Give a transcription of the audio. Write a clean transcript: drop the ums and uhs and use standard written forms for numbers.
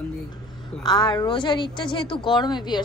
আর রোজার ঈদটা যেহেতু গরমে।